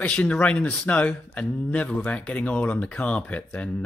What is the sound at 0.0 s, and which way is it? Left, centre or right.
Speech, left.